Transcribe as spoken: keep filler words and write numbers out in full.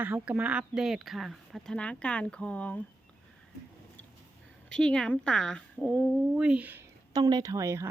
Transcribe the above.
เขาก็มาอัปเดตค่ะ พัฒนาการของ พี่งามตา โอ้ย ต้องได้ถอยค่ะ